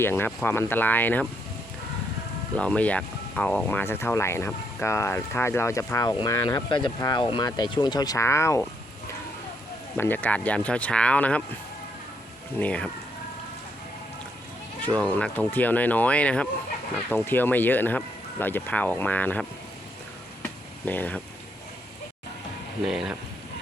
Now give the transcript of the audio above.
ยงนะครับ ความอันตรายนะครับ เราไม่อยากเอาออกมาสักเท่าไหร่นะครับ ก็ถ้าเราจะพาออกมานะครับ ก็จะพาออกมาแต่ช่วงเช้าๆบรรยากาศยามเช้าๆนะครับ นี่ครับ ช่วงนักท่องเที่ยวน้อยๆนะครับ นักท่องเที่ยวไม่เยอะนะครับ เราจะพาออกมานะครับ นี่นะครับ นี่นะครับ